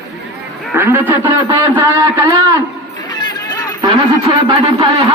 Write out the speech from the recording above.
రెండు చేతులు ఉపయోగించాలా కళ్యాణ్, క్రమశిక్షణ పాటించాలి.